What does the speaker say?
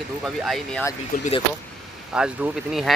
धूप अभी आई नहीं आज बिल्कुल भी। देखो आज धूप इतनी है।